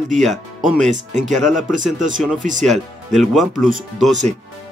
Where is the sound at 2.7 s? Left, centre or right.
Centre.